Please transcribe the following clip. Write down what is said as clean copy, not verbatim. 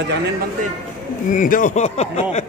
জানেন ভান্তে? No. No.